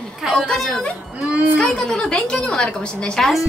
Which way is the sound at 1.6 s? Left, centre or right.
Centre.